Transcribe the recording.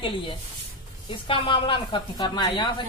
के लिए इसका मामला न खत्म करना है यहाँ से।